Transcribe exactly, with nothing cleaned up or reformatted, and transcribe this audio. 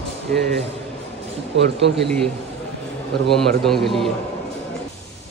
ये औरतों के लिए और वो मर्दों के लिए।